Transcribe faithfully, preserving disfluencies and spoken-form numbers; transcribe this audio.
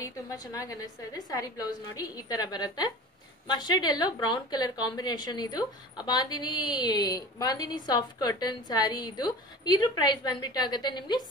ತುಂಬಾ ಚೆನ್ನಾಗಿ ಅನಿಸ್ತಾ ಇದೆ. ಸ್ಯಾರಿ ಬ್ಲೌಸ್ ನೋಡಿ ಈ ತರ ಬರುತ್ತೆ. Mustard yellow brown colour combination ಇದು. ಬಾಂದಿನಿ ಬಾಂದಿನಿ ಸಾಫ್ಟ್ ಕಾಟನ್ ಸ್ಯಾರಿ ಇದು. ಇದ್ರ ಪ್ರೈಸ್ ಬಂದ್ಬಿಟ್ಟಾಗುತ್ತೆ ನಿಮಗೆ.